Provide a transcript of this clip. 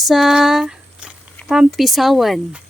Sa Tampisawan.